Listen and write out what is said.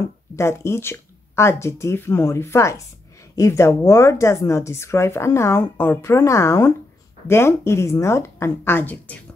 That each adjective modifies. If the word does not describe a noun or pronoun, then it is not an adjective.